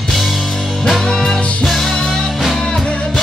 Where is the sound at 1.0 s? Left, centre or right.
Centre.